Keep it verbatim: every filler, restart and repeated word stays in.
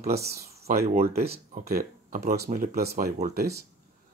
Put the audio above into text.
Plus five voltage, okay, approximately plus five voltage.